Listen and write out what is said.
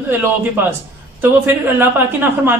लोगों के पास, तो वो फिर अल्लाह पाक की नाफरमानी।